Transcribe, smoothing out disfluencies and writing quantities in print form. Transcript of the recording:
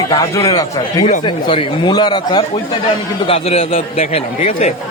গাজরের আচার, ঠিক আছে, সরি মূলার আচার। ওই সাইডে আমি কিন্তু গাজরের আচার দেখাইলাম, ঠিক আছে।